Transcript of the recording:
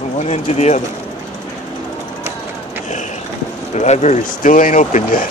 From one end to the other. The library still ain't open yet.